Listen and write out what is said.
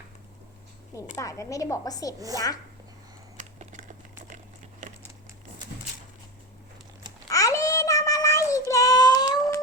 หลินปากแต่ไม่ได้บอกว่าเสร็จนะยะ อาลีนทำอะไรอีกแล้ว